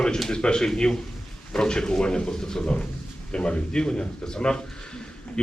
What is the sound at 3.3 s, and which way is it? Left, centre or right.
A man's voice, left.